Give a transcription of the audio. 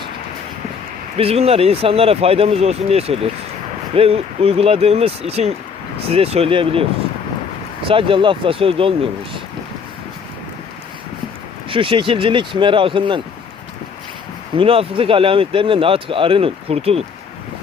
Biz bunları insanlara faydamız olsun diye söylüyoruz. Ve uyguladığımız için size söyleyebiliyoruz. Sadece lafla sözle olmuyor bu iş. Şu şekilcilik merakından, münafıklık alametlerinden de artık arının, kurtulun.